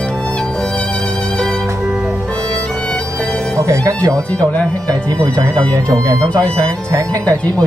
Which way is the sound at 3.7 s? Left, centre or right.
Right.